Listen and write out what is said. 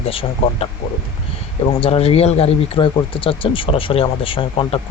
সঙ্গে কন্ট্যাক্ট করুন। এবং যারা রিয়েল গাড়ি বিক্রয় করতে চাচ্ছেন, সরাসরি আমাদের সঙ্গে কন্ট্যাক্ট।